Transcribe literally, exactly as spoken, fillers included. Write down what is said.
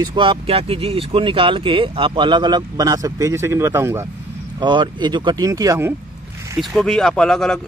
इसको आप क्या कीजिए, इसको निकाल के आप अलग अलग बना सकते हैं, जैसे कि मैं बताऊंगा। और ये जो कटिंग किया हूँ इसको भी आप अलग अलग।